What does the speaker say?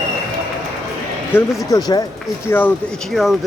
Kırmızı köşe 2 round, 2 round.